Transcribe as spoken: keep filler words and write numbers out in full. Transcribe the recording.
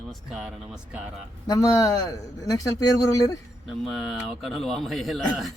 ನಮಸ್ಕಾರ ನಮಸ್ಕಾರ. ನಮ್ಮ ನೆಕ್ಸ್ಟ್ ಸ್ವಲ್ಪ ಏರ್ ಬರಲಿರಿ. ನಮ್ಮ ಅವಕಡಲ್ ವಾಮಯ್ಯಲ.